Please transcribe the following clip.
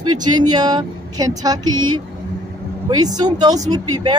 Virginia, Kentucky. We assumed those would be very